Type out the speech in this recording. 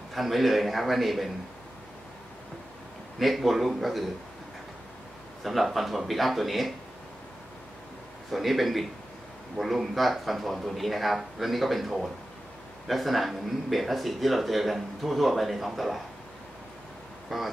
ท่านไว้เลยนะครับว่านี่เป็น neck volume ก็คือ สำหรับ control pickup ตัวนี้ ส่วนนี้เป็น bridge volume ก็ control ตัวนี้นะครับ แล้วนี่ก็เป็นโทน ลักษณะเหมือนเบสพลาสติกที่เราเจอกันทั่วๆไปในท้องตลาด ก็